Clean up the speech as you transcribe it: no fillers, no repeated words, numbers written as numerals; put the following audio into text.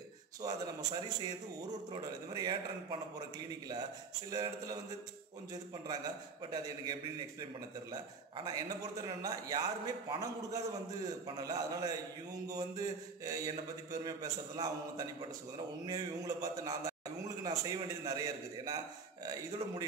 So அதை நம்ம சரி செய்யறது ஒரு ஒருத்தரோட. இந்த மாதிரி ஏட் ரன் பண்ண போகிற கிளினிக்கில் சில இடத்துல வந்து கொஞ்சம் இது பண்ணுறாங்க. பட் அது எனக்கு எப்படின்னு எக்ஸ்பிளைன் பண்ண தெரில. ஆனால் என்னை பொறுத்தவரை என்னென்னா, யாருமே பணம் கொடுக்காத வந்து பண்ணலை. அதனால் இவங்க வந்து என்னை பற்றி பெருமையாக பேசுறதுலாம் அவங்க தனிப்பட்ட சுதந்திரம். உண்மையாகவே இவங்களை பார்த்து நான் தான் இவங்களுக்கு நான் செய்ய வேண்டியது நிறைய இருக்குது. ஏன்னா இதோட முடிவு.